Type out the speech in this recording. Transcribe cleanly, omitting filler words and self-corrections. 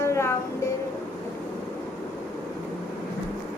রাউন্ডের।